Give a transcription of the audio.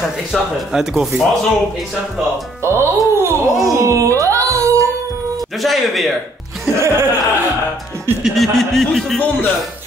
Ik zag het. Uit de koffie. Pas op. Ik zag het al. Oh. Oh. Daar zijn we weer. Goed gevonden.